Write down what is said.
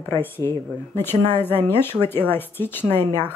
Просеиваю. Начинаю замешивать эластичное мягкое.